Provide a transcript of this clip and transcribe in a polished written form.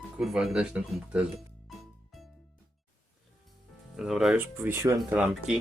Kurwa, grać na komputerze. Dobra, już powiesiłem te lampki.